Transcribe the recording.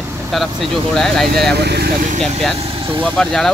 तरफ से जो हो रहा है राइडर अवेयरनेस का जो कैंपेन, तो वहाँ पर जा रहा।